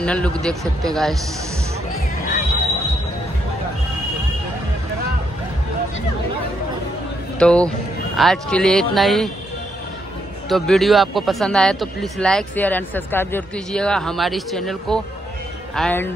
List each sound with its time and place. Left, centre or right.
0.0 s a man's voice: centre
7.3 s speech: centre
10.5 s speech: centre